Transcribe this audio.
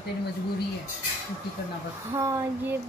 तेरी मजबूरी है छुट्टी करना बस। हाँ, ये।